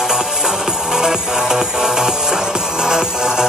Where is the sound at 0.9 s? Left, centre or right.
Centre.